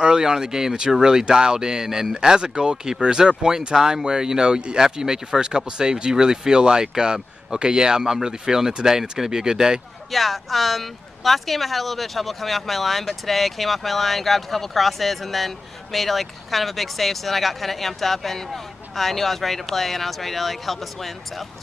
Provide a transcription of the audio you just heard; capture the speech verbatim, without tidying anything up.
Early on in the game that you were really dialed in, and as a goalkeeper, is there a point in time where, you know, after you make your first couple saves, do you really feel like, um, okay, yeah, I'm, I'm really feeling it today and it's gonna be a good day? Yeah, um, last game I had a little bit of trouble coming off my line, but today I came off my line, grabbed a couple crosses, and then made it like kind of a big save, so then I got kind of amped up and I knew I was ready to play and I was ready to like help us win, so.